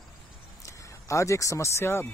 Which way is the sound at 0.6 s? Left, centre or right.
Left.